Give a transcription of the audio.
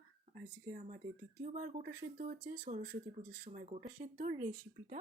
আজকে আমাদের দ্বিতীয়বার গোটা সেদ্ধ হচ্ছে। সরস্বতী পুজোর সময় গোটা সেদ্ধর রেসিপিটা।